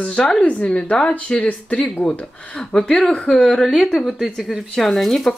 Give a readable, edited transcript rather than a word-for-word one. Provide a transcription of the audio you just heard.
С жалюзями, да, через 3 года. Во-первых, ролеты вот эти тряпчаные, они